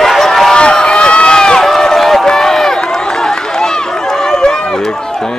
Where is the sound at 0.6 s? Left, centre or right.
Left.